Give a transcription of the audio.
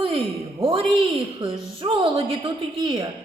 Горіхи, жолуді тут є.